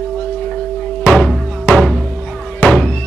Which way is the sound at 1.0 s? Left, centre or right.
Left.